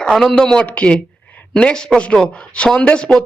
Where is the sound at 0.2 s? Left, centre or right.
Centre.